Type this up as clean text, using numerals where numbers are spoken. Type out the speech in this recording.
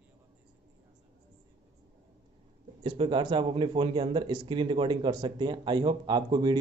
इस प्रकार से आप अपने फ़ोन के अंदर स्क्रीन रिकॉर्डिंग कर सकते हैं। I hope आपको वीडियो।